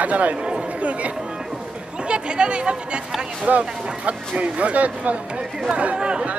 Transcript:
하잖아 이러고. 그러게. 용기가 대단해, 이 삼촌 내가 자랑해. 그다음 다 여자애들만.